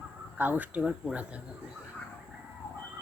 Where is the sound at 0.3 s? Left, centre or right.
Right.